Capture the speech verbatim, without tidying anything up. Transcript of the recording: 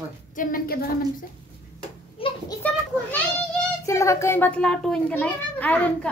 ᱪᱮᱫ ᱢᱮᱱ ᱠᱮᱫ ᱫᱚ ᱢᱮᱱ ᱥᱮ? चेद लेका कहीं बतला हटुआᱧ ᱠᱟᱱᱟᱭ आयरन का।